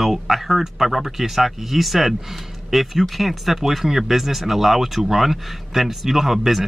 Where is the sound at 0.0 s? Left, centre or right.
Centre.